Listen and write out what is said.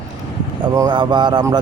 এবং আবার আমরা।